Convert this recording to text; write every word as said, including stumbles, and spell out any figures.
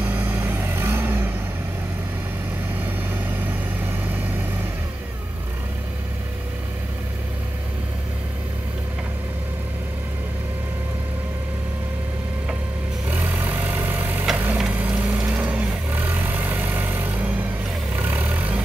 (no speech)